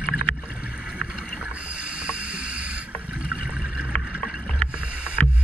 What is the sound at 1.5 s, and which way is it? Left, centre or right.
Rowboat, right.